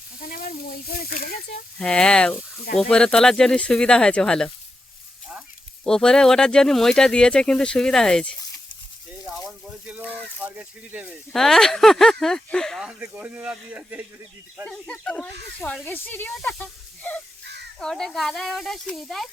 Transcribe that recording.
ওখানে আবার মই করেছে, দেখেছো? হ্যাঁ, ওপরে তোলার জন্য সুবিধা হয়েছে ভালো। ওপরে ওটার জন্য মইটা দিয়েছে, কিন্তু সুবিধা হয়েছে। সেই রাবণ বলেছিল স্বর্গে সিঁড়ি দেবে। হ্যাঁ। তাহলে গোবিন্দনাথ দিয়ে দিতে পারছি। তোমার কি স্বর্গের সিঁড়ি ওটা? ওটা গাদায় ওটা সিঁড়ি, তাই?